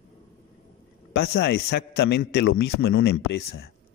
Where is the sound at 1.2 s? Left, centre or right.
Left.